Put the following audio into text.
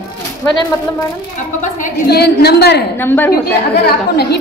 मैंने मतलब मैडम आपके पास है ये नंबर है, नंबर होता है। अगर आपको नहीं।